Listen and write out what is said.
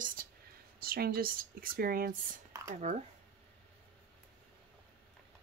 Strangest experience ever.